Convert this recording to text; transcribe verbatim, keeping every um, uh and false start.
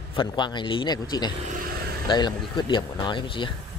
Phần khoang hành lý này quý chị này, đây là một cái khuyết điểm của nó quý chị.